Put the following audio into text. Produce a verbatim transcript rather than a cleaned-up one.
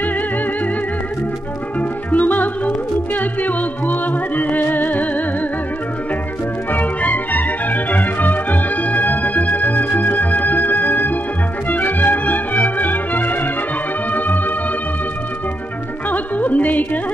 Numai muncă pe ogoare. Acum neică.